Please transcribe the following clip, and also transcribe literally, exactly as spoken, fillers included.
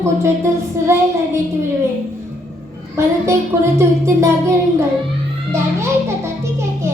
குற்றத்தில் சிறையில் அடைத்து விடுவேன். பணத்தை கொடுத்து விட்டு நகருங்கள். இந்த அநியாயத்தை தட்டி கேட்க.